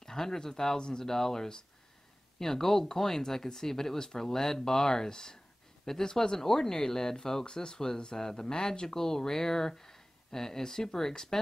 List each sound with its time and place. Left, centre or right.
0.0 s speech: centre